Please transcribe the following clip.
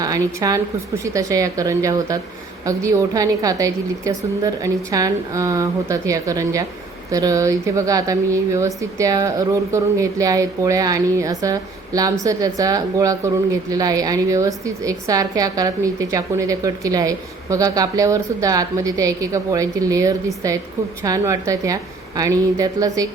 आणि छान खुसखुशीत अशा या करंज्या होतात. अगदी ओठाने खाता येतील इतक्या सुंदर आणि छान होतात ह्या करंज्या. तर इथे बघा, आता मी व्यवस्थित त्या रोल करून घेतल्या आहेत पोळ्या आणि असा लांबसर त्याचा गोळा करून घेतलेला आहे आणि व्यवस्थित एकसारख्या आकारात मी इथे चाकूने त्या कट केल्या आहे. बघा, कापल्यावर सुद्धा आतमध्ये त्या एकेका पोळ्यांची लेअर दिसत आहेत, खूप छान वाटतात ह्या. आणि त्यातलाच एक.